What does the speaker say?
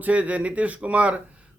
যে নীতিশ কুমার।